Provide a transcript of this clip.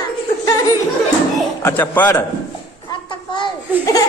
अच्छा पढ़।